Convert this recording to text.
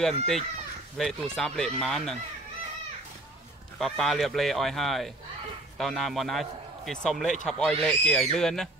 ឿនបន្តិចលេខទូរស័ព្ទលេខប៉ុន្មានហ្នឹងប៉ាប៉ាលៀបលេឲ្យហើយតើណាមកណាគេសុំលេខឆាប់អោយលេខគេឲ្យលឿនណា។